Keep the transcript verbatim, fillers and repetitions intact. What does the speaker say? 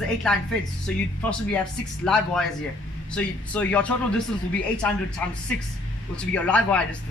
Eight line fence, so you'd possibly have six live wires here. So you, so your total distance will be eight hundred times six, which will be your live wire distance.